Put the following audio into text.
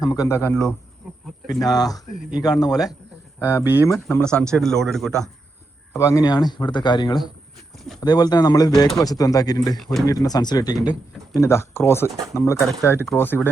നമുക്ക് എന്താക്കാനുള്ളൂ, പിന്നെ ഈ കാണുന്ന പോലെ ബീം നമ്മൾ സൺഷെയ്ഡിൽ ലോഡ് എടുക്കും കേട്ടോ. അപ്പോൾ അങ്ങനെയാണ് ഇവിടുത്തെ കാര്യങ്ങൾ. അതേപോലെ തന്നെ നമ്മൾ ബേക്ക് വശത്ത് എന്താക്കിയിട്ടുണ്ട്, 1 മീറ്ററിന്റെ സൺഷെയ്ഡ് ഇട്ടിട്ടുണ്ട്. പിന്നെ ഇതാ ക്രോസ്, നമ്മൾ കറക്റ്റായിട്ട് ക്രോസ് ഇവിടെ.